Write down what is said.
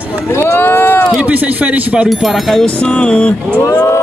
Quem pensa diferente, barulho para Caio San.